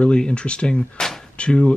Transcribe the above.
Really interesting to